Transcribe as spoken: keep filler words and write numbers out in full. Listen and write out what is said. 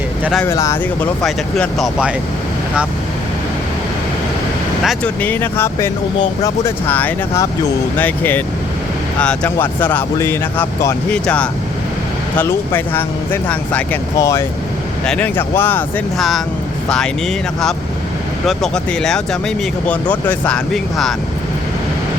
จะได้เวลาที่ขบวนรถไฟจะเคลื่อนต่อไปนะครับ ณจุดนี้นะครับเป็นอุโมงค์พระพุทธฉายนะครับ อยู่ในเขต จังหวัดสระบุรีนะครับ ก่อนที่จะ ทะลุไปทางเส้นทางสายแก่งคอย แต่เนื่องจากว่าเส้นทางสายนี้นะครับ โดยปกติแล้วจะไม่มีขบวนรถโดยสารวิ่งผ่าน